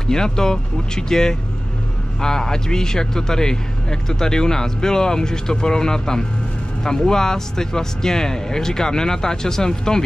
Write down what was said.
Na to určitě a ať víš, jak to tady u nás bylo, a můžeš to porovnat tam u vás. Teď vlastně, jak říkám, nenatáčel jsem v tom.